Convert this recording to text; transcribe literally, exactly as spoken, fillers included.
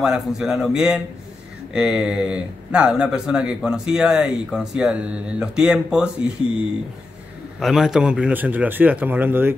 Cámaras funcionaron bien. Eh, nada, una persona que conocía y conocía el, los tiempos y... Además estamos en pleno centro de la ciudad, estamos hablando de